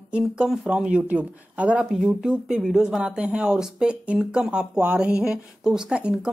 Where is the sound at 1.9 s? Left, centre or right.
Centre.